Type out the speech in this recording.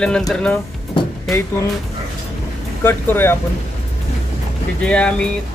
नंतर ना हे इथून कट करूया आपण, की जे आम्ही.